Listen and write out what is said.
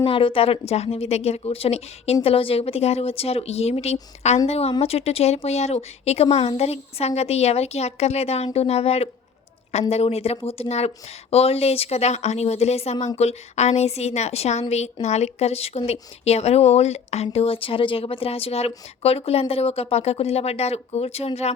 అన్నాడు తరుణ్ జాహ్నవి దగ్గర కూర్చొని. ఇంతలో జగపతి గారు వచ్చారు. ఏమిటి అందరూ అమ్మ చుట్టూ చేరిపోయారు, ఇక మా అందరి సంగతి ఎవరికి అక్కర్లేదా అంటూ నవ్వాడు. అందరూ నిద్రపోతున్నారు, ఓల్డ్ ఏజ్ కదా అని వదిలేశాం అంకుల్ అనేసి శాన్వి నాలిక కరుచుకుంది. ఎవరు ఓల్డ్ అంటూ వచ్చారు జగపతిరాజు గారు. కొడుకులందరూ ఒక పక్కకు నిలబడ్డారు. కూర్చోండ్రా.